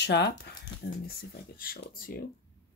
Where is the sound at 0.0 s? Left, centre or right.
Left.